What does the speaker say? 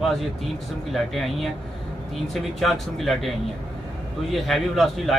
पास ये 3 किस्म की लाइटें आई हैं, 3 से भी 4 किस्म की लाइटें आई हैं। तो ये हैवी वेलोसिटी।